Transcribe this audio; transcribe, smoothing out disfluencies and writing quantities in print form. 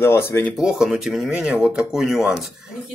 Себя неплохо, но тем не менее вот такой нюанс.